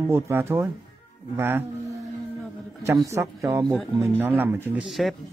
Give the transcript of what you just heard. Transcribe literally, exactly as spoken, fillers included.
Bột vào thôi và chăm sóc cho bột của mình nó nằm ở trên cái shape.